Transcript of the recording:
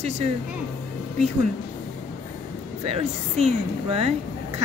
This is bihun. Very thin, right?